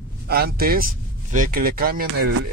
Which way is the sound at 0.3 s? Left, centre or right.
Right.